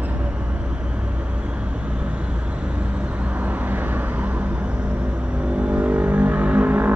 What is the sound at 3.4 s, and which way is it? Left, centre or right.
Vehicle, right.